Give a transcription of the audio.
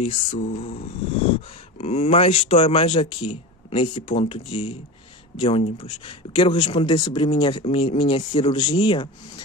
Isso, mas estou mais aqui, nesse ponto de ônibus. Eu quero responder sobre minha cirurgia.